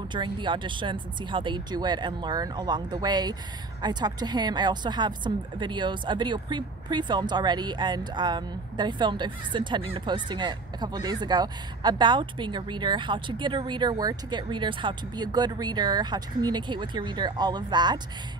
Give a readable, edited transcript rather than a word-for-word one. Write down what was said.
During the auditions and see how they do it and learn along the way. I talked to him. I also have some videos, a video pre-filmed already, and that I filmed. I was intending to posting it a couple of days ago, about being a reader, how to get a reader, where to get readers, how to be a good reader, how to communicate with your reader, all of that.